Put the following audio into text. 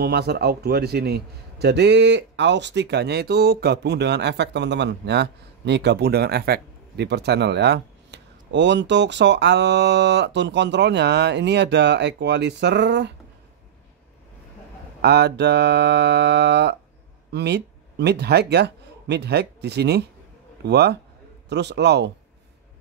Master aux 2 di sini. Jadi aux 3-nya itu gabung dengan efek teman-teman ya. Ini gabung dengan efek di per channel ya. Untuk soal tone controlnya ini ada equalizer, ada mid high ya, mid high di sini 2, terus low.